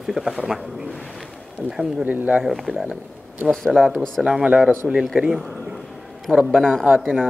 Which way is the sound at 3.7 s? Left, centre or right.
Centre.